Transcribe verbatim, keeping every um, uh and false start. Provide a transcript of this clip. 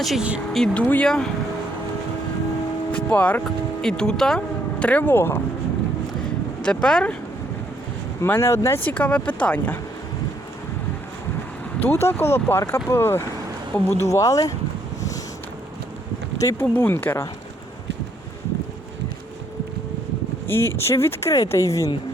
Значить, іду я в парк, і тут тривога. Тепер в мене одне цікаве питання. Тут коло парка по- побудували типу бункера. І чи відкритий він?